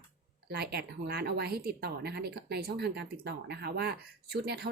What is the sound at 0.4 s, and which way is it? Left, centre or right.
Speech, right.